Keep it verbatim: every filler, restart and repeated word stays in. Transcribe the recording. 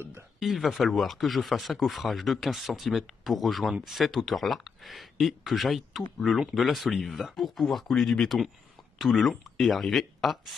Il va falloir que je fasse un coffrage de quinze centimètres pour rejoindre cette hauteur-là et que j'aille tout le long de la solive pour pouvoir couler du béton tout le long et arriver à